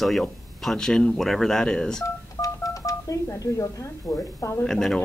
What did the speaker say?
So you'll punch in whatever that is. Please enter your password followed and then it will